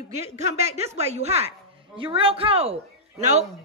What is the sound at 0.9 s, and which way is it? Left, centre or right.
A woman's voice, centre.